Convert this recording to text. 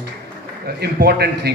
Important thing.